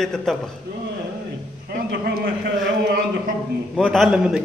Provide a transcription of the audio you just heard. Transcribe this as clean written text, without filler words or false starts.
الطبخ. عنده حب، هو عنده حب. ما هو تعلم منك.